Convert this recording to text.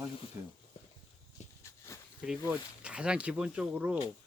하셔도 돼요. 그리고 가장 기본적으로.